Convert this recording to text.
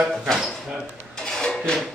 Okay.